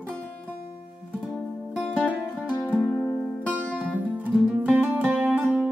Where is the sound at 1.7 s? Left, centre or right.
Centre.